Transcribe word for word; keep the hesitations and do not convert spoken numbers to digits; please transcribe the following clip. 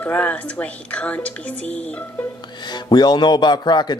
Grass where he can't be seen. We all know about crocodiles.